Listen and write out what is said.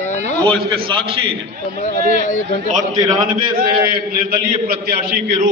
वो इसके साक्षी हैं। और 93 से एक निर्दलीय प्रत्याशी के रूप।